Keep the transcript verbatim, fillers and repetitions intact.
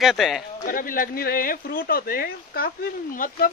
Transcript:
कहते हैं। पर अभी लग नहीं रहे हैं, फ्रूट होते हैं काफी, मतलब।